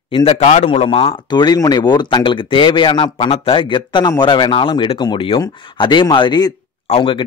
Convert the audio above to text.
இந்த கார்டு மூலமாக தொழில் முனைவோர் தங்களுக்கு தேவையான பணத்தை எத்தனை முறை வேணாலும் எடுக்க முடியும். அதே மாதிரி அவங்க கிட்ட